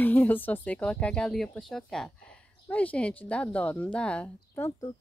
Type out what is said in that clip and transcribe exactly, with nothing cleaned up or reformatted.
Eu só sei colocar galinha pra chocar. Mas, gente, dá dó, não dá? Tanto.